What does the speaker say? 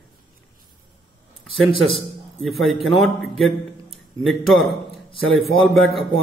Senses. If I cannot get nectar, shall I fall back upon